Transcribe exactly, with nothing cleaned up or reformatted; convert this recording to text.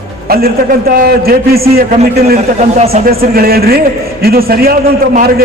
ಅಲ್ಲಿರ್ತಕ್ಕಂಥ J P C ಕಮಿಟಿಯಲ್ಲಿ ಇರ್ತಕ್ಕಂಥ ಸದಸ್ಯರುಗಳು ಹೇಳ್ರಿ, ಇದು ಸರಿಯಾದಂಥ ಮಾರ್ಗ.